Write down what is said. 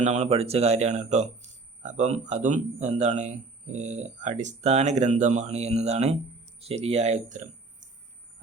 നമ്മൾ പഠിച്ച കാര്യമാണ് കേട്ടോ. അപ്പം അതും എന്താണ്? അടിസ്ഥാന ഗ്രന്ഥമാണ് എന്നതാണ് ശരിയായ ഉത്തരം.